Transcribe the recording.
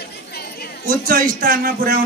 उच्च स्थानमा पुर्याउन।